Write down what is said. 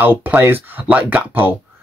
players like Gakpo.